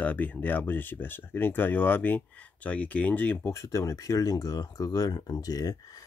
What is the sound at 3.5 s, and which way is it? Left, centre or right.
Speech, left.